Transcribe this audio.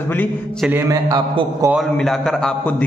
चलिए मैं आपको कॉल मिलाकर आपको।